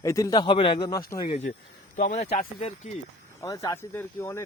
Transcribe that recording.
এই তিলটা হবে না, একদম নষ্ট হয়ে গেছে। তো আমাদের চাষিদের কি অনেক।